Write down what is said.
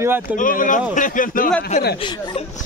बात थोड़ी ना कर रहा हूँ। बात कर रहा है।